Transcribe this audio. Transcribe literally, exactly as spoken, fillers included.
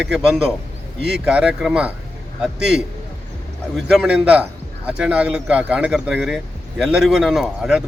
ಬಂದು ಈ ಕಾರ್ಯಕ್ರಮ ಅತಿ ವಿಜೃಂಭಣೆಯಿಂದ ಆಚರಣೆ ಆಗಲಿಕ್ಕೆ ಕಾರಣಕರ್ತರಾಗಿರಿ. ಎಲ್ಲರಿಗೂ ನಾನು ಆಡಳಿತ.